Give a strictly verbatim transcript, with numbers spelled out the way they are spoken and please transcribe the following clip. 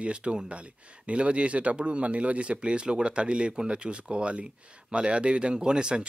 చేస్తూ ఉండాలి. నిల్వ చేసేటప్పుడు మనం నిల్వ చేసే ప్లేస్లో కూడా తడి లేకుండా చూసుకోవాలి. మళ్ళీ అదేవిధంగా గోనె సంచి.